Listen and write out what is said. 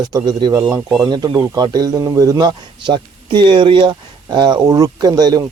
പ്രദേശത്തൊക്കെ ഇത്തിരി വെള്ളം കുറഞ്ഞിട്ടുണ്ട്. ഉൾക്കാട്ടിൽ നിന്നും വരുന്ന ശക്തിയേറിയ ഒഴുക്ക് എന്തായാലും